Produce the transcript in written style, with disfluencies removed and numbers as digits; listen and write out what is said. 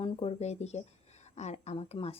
Phone করবে এদিকে। আর আমাকে মাসি।